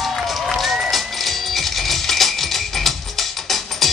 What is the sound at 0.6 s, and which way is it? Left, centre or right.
Run, centre.